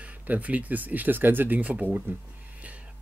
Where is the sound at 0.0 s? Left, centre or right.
Right.